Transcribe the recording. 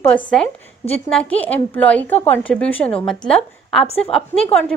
जितना कि एम्प्लॉय का कंट्रीब्यूशन हो। मतलब आप सिर्फ अपने।